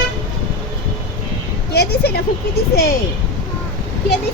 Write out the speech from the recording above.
কে দিছে এটা? ফুপি দিছে? কে দিছে?